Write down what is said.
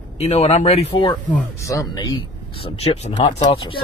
You know what I'm ready for? What? Something to eat. Some chips and hot sauce or something.